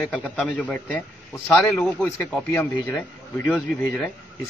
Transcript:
कलकत्ता में जो बैठते हैं, वो सारे लोगों को इसके कॉपी हम भेज रहे हैं, वीडियोस भी भेज रहे हैं।